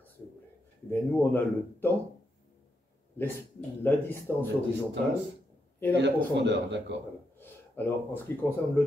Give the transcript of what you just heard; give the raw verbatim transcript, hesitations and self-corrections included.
Si vous voulez. Eh bien, nous, on a le temps, la distance la horizontale distance et la, et la profondeur. Profondeur, d'accord. Voilà. Alors, en ce qui concerne le